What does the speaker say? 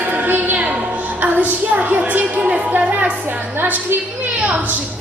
Вієну. Але ж як я тільки не старався, нашкріб мільйон.